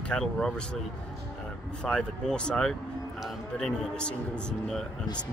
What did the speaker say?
Cattle were obviously favoured more so, but any of the singles and small.